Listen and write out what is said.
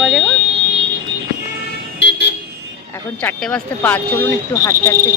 বাজে গো? এখন 4টে বাজতে 5। চলুন একটু হাঁটতে হাঁটতে।